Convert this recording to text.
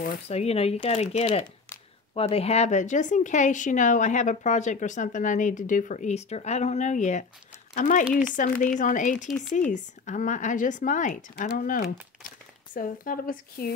So, you know, you got to get it while they have it, just in case, you know, I have a project or something I need to do for Easter. I don't know yet. I might use some of these on ATCs. I just might. I don't know. So I thought it was cute.